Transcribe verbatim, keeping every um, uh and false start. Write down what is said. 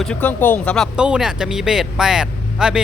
ชุดเครื่องปรุงสำหรับตู้เนี่ยจะมีเบสแปดไอ้เบ